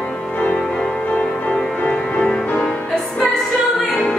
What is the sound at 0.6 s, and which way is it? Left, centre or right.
Music, centre.